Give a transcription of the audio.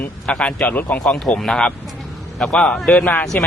อาคารจอดรถของคลองถมนะครับ แล้วก็เดินมาใช่ไหม